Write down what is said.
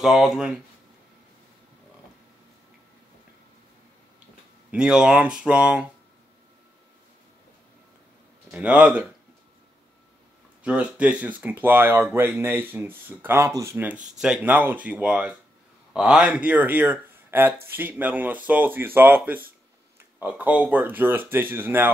Aldrin, Neil Armstrong, and other jurisdictions comply our great nation's accomplishments technology-wise. I'm here at Sheetmetal and Associates office. A covert jurisdiction is now